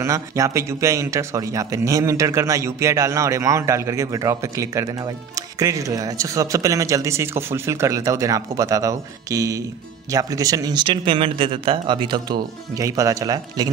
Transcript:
करना, यहाँ पे UPI inter, sorry यहाँ पे नेम इंटर करना, UPI डालना और अमाउंट डाल करके विड्रॉ पे क्लिक कर देना भाई, क्रेडिट हो जाएगा। अच्छा, सबसे पहले मैं जल्दी से इसको फुलफिल कर लेता हूँ, then आपको बताता हूँ कि ये application instant payment दे देता है। अभी तक तो यही पता चला है, लेकिन।